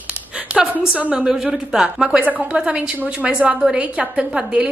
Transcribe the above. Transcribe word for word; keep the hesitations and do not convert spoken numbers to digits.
Tá funcionando, eu juro que tá. Uma coisa completamente inútil, mas eu adorei que a tampa dele